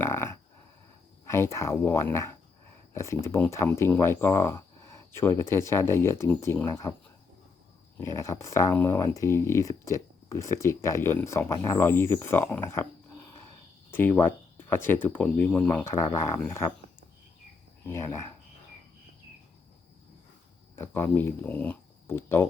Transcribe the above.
นา ให้ถาวรนะ และสิ่งที่พระองค์ทำทิ้งไว้ก็ ช่วยประเทศชาติได้เยอะจริง ๆ นะครับ เนี่ยนะครับ สร้างเมื่อวันที่ 27 พฤศจิกายน 2522 นะครับ ที่วัดพระเชตุพนวิมลมังคลารามนะครับ เนี่ยนะ แล้วก็มีหลวงปู่โต๊ะ